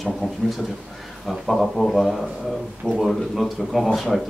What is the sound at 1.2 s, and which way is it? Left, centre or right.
Speech, centre.